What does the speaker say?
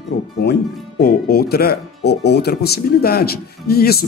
Propõe outra possibilidade. E isso